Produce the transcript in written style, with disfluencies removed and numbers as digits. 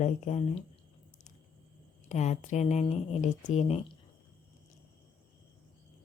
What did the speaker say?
രാത്രിയാണ് ഞാൻ എഡിറ്റ് ചെയ്യുന്നത്.